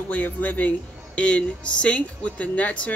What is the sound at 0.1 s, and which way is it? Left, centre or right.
Speech, left.